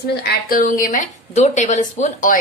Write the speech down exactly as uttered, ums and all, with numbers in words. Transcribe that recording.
इसमें ऐड करूंगी मैं दो table spoon oil.